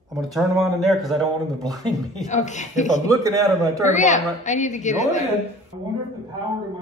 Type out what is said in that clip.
I'm going to turn them on in there because I don't want them to blind me. Okay. If I'm looking at them, I turn them on. Right. I need to get in there. I wonder if the power to my